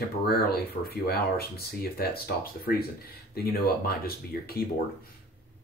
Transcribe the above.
Temporarily for a few hours and see if that stops the freezing. Then you know it might just be your keyboard.